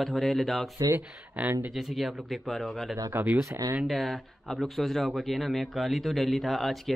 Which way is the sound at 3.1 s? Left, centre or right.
Right.